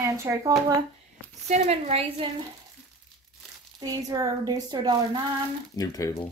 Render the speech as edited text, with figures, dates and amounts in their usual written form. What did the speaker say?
And cherry cola. Cinnamon raisin. These were reduced to $1.09. New table.